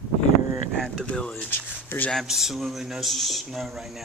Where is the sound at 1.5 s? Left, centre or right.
Left.